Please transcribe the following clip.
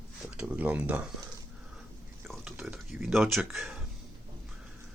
Tak to wygląda. O, tutaj taki widoczek.